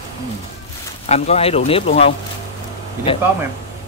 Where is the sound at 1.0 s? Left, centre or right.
Centre.